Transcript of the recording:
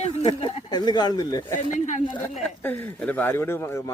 എന്ന് കാണുന്നില്ലേ? എന്നും കാണുന്നുണ്ടല്ലേ? എന്റെ ഭാര്യയോട്.